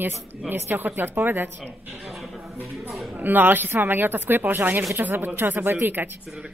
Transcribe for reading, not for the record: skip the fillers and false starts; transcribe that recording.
Nie ste ochotní odpovedať? No ale ešte som vám ani otázku nepoložila, neviete, čo sa bude týkať.